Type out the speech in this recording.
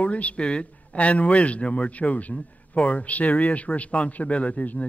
Holy Spirit and wisdom were chosen for serious responsibilities in the